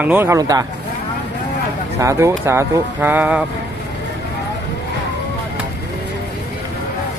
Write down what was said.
งโน้นครับหลวงตา สาธุสาธุครับ